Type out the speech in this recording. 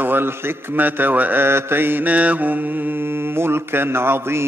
والحكمة وآتيناهم ملكا عظيما.